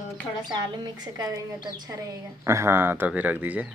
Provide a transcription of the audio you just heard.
थोड़ा सा आलू मिक्स कर देंगे तो अच्छा रहेगा। हाँ तो फिर रख दीजिए।